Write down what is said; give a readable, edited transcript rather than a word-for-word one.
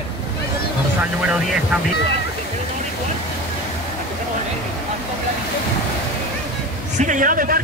Dorsal número 10 también. Sigue llegando.